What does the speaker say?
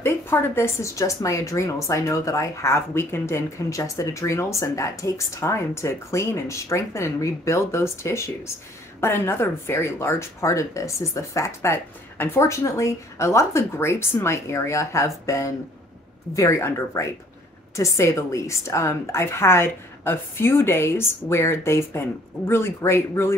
A big part of this is just my adrenals. I know that I have weakened and congested adrenals, and that takes time to clean and strengthen and rebuild those tissues. But another very large part of this is the fact that, unfortunately, a lot of the grapes in my area have been very underripe, to say the least. I've had a few days where they've been really great, really